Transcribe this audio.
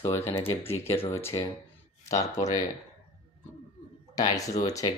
তো এখানে যে ব্রিকের রয়েছে, তারপরে টাইলস রয়েছে।